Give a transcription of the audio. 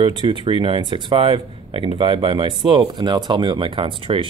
23965. I can divide by my slope, and that'll tell me what my concentration.